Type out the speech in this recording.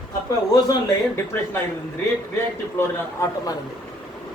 அப்போ ozone layer depletion ஆகிருது, இந்த ரியாக்டிவ் குளோரின் ஆட்டமாக இருந்து.